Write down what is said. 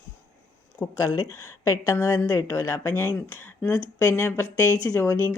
കുക്കറിൽ പെട്ടെന്ന് വെന്ത് കിട്ടുമല്ലോ. അപ്പം ഞാൻ ഇന്ന് പിന്നെ പ്രത്യേകിച്ച് ജോലിയും.